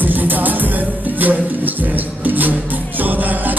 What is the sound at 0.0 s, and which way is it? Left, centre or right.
Music, right.